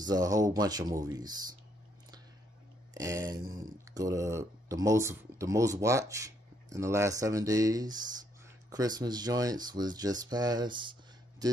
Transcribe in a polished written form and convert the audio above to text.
A whole bunch of movies. And go to the most watch in the last 7 days. Christmas joints was just passed.